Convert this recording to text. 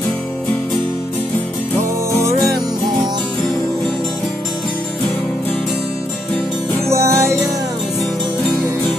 Lorem hom yu. Duayang.